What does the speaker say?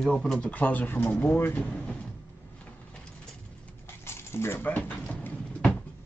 Open up the closet for my boy. We'll be right back.